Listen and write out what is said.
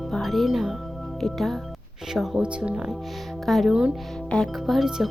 পারে না, এটা সহজও নয়। কারণ একবার যখন।